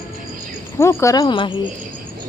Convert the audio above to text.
હું કરો માહી?